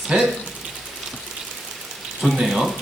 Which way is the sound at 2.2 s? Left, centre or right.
Centre.